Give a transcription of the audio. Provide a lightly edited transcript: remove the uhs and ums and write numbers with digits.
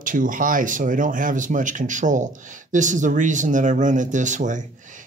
Too high, so I don't have as much control. This is the reason that I run it this way.